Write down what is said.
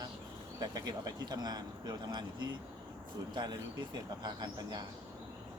แต่จะเก็บเอาไปที่ทำงานคือเราทำงานอยู่ที่ศูนย์การเรียนรู้พิเศษประภาคารปัญญา